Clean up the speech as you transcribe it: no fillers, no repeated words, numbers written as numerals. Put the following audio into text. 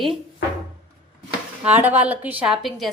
ఆడవాళ్ళకి షాపింగ్.